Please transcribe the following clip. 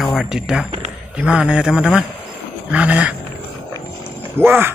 Wadidaw. Di mana ya teman-teman? Mana ya? Wah.